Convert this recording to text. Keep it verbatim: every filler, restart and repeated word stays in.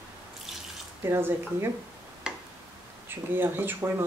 Biraz ekleyeyim. Çünkü yağ hiç koymadım.